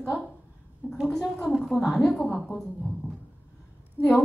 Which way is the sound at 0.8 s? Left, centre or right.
Left.